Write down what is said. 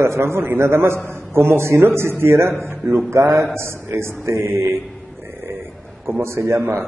De Frankfurt y nada más, como si no existiera Lukács, ¿cómo se llama?